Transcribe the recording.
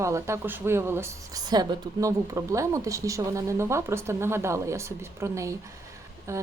Також виявила в себе тут нову проблему, точніше, вона не нова, просто нагадала я собі про неї.